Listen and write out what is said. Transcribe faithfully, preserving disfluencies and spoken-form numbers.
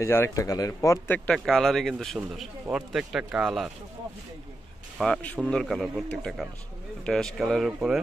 এই যে আরেকটা কালার, প্রত্যেকটা কালারই কিন্তু সুন্দর, প্রত্যেকটা কালার সুন্দর কালার, প্রত্যেকটা কালার। এটা অ্যাশ কালারের উপরে।